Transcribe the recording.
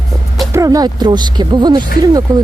Поправлять трошки, бо воно ж все рівно, коли.